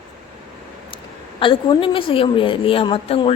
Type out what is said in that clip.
அதுக்கு ஒன்றுமே செய்ய முடியாது இல்லையா? மற்றவங்களுடைய.